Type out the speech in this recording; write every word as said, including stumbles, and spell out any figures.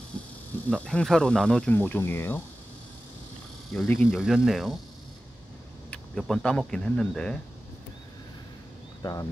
행사로 나눠준 모종이에요. 열리긴 열렸네요. 몇 번 따먹긴 했는데. 그 다음에.